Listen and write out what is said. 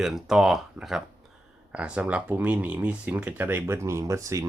ดินต่อนะครับ สำหรับผู้มีหนี้มีสินก็จะได้เบิดหนี้เบิดสิน